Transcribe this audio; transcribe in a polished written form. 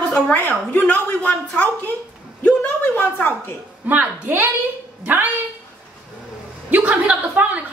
Was around. You know we wasn't talking. You know we wasn't talking. My daddy dying? You come pick up the phone and